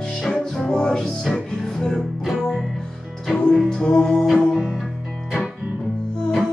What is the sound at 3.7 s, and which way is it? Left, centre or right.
Music, centre.